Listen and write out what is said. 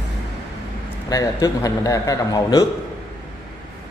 Đây là trước màn hình mình đây là cái đồng hồ nước.